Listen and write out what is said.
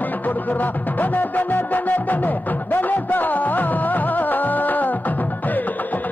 கொடுக்குறான். கண கண கண கண கணேசா.